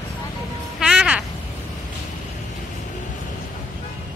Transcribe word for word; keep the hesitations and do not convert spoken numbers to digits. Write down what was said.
हाँ हाँ।